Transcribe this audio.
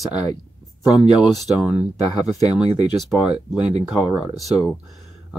From Yellowstone that have a family. They just bought land in Colorado. So